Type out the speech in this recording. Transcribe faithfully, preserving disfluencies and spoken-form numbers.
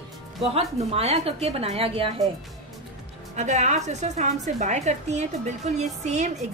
बहुत नुमाया करके बनाया गया है। अगर आप सिस्टर्स हमसे बाय करती हैं तो बिल्कुल ये सेम।